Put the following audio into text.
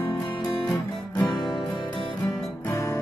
(no speech)